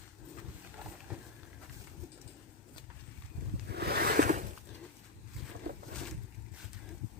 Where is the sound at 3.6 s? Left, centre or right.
Right.